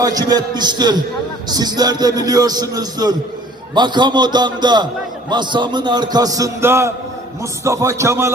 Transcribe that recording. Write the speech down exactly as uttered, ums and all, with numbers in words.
Takip etmiştir. Sizler de biliyorsunuzdur. Makam odamda, masamın arkasında Mustafa Kemal.